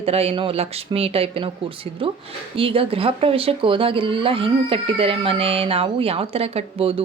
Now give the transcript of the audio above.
ಈ ಥರ ಏನೋ ಲಕ್ಷ್ಮಿ ಟೈಪ್ ಏನೋ ಕೂರಿಸಿದ್ರು. ಈಗ ಗೃಹ ಪ್ರವೇಶಕ್ಕೆ ಹೋದಾಗೆಲ್ಲ ಹೆಂಗೆ ಕಟ್ಟಿದ್ದಾರೆ ಮನೆ, ನಾವು ಯಾವ ಥರ ಕಟ್ಬೋದು.